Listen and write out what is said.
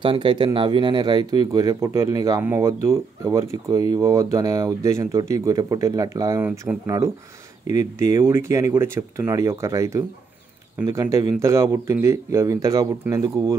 మొత్తానికైతే నవీన్ అనే రైతు ఈ గొర్రె పొట్టేలుని ఇక అమ్మవద్దు, ఎవరికి ఇవ్వవద్దు అనే ఉద్దేశంతో ఈ గొర్రె పొట్టేలుని అట్లానే ఉంచుకుంటున్నాడు. ఇది దేవుడికి అని కూడా చెప్తున్నాడు ఈ యొక్క రైతు. ఎందుకంటే వింతగా పుట్టింది, ఇక వింతగా పుట్టినందుకు ఊరు.